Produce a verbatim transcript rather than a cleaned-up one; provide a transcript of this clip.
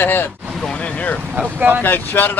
Ahead. I'm going in here. Oh, God. Okay, shut it.